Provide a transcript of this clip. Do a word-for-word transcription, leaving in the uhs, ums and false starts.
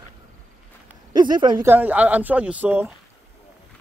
It's different. You can. I, I'm sure you saw.